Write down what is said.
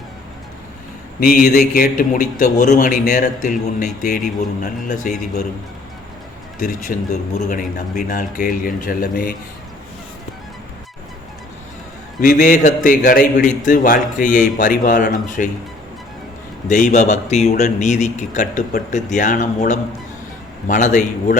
நீ இதை கேட்டு முடித்த ஒரு மணி நேரத்தில் உன்னை தேடி ஒரு நல்ல செய்தி வரும். திருச்செந்தூர் முருகனை நம்பினால் கேள் என் செல்லமே. விவேகத்தை கடைபிடித்து வாழ்க்கையை பரிபாலனம் செய். தெய்வ பக்தியுடன் நீதிக்கு கட்டுப்பட்டு தியானம் மூலம் மனதை உடல்.